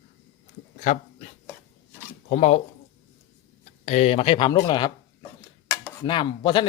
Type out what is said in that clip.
ครับ ผมเอา มาไข่ผำลงแล้วครับ น้ำบ่ทัน